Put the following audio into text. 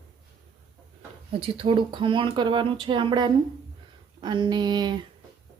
હજી થોડું ખમણ કરવાનું છે આમળાનું અને.